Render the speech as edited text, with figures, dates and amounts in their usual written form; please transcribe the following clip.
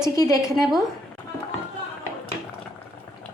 কি দেখে নেব।